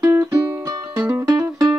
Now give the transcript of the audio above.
(no speech)